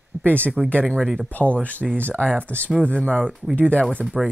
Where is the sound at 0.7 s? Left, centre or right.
Left.